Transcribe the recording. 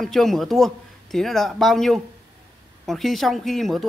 Chưa mở tua thì nó là bao nhiêu. Còn khi xong khi mở tua.